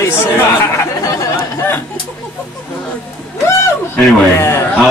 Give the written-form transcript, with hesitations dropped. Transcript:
Anyway.